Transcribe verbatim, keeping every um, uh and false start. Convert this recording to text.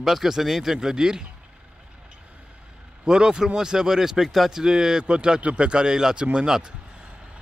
Trebuiască să ne intre în clădiri. Vă rog frumos să vă respectați contractul pe care l-ați înmânat.